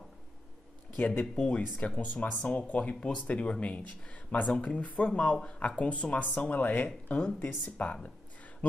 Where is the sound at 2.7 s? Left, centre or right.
Left.